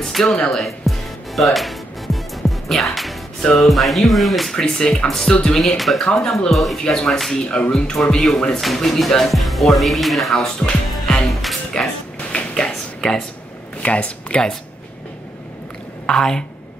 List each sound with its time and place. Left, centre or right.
0.0 s speech: centre
0.5 s music: centre
3.5 s speech: centre
4.6 s speech: centre
6.0 s speech: centre
6.5 s speech: centre
6.8 s speech: centre
7.3 s speech: left; by 10.5 s centre
10.6 s music: centre
11.7 s speech: centre
12.2 s tap: left
12.5 s a sound: centre
13.8 s speech: left
16.1 s speech: centre